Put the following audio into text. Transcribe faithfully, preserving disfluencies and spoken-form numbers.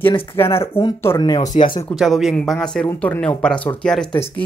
Tienes que ganar un torneo. Si has escuchado bien, van a hacer un torneo para sortear esta skin.